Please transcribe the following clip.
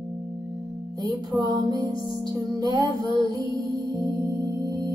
They promised to never leave.